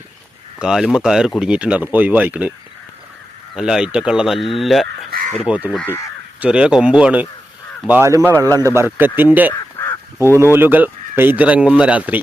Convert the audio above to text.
കാലുമ്മ കയർ കുടുങ്ങിയിട്ടുണ്ടായിരുന്നു, ഇപ്പോൾ ഒഴിവായിക്കണ്. നല്ല ഹൈറ്റൊക്കെ ഉള്ള നല്ല ഒരു പോത്തുംകുട്ടി, ചെറിയ കൊമ്പുമാണ്. ബാലുമ്മ വെള്ളമുണ്ട്. ബർക്കത്തിന്റെ പൂനൂലുകൾ പെയ്തിറങ്ങുന്ന രാത്രി.